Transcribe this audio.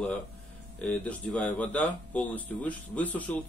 дождевая вода, полностью высушил.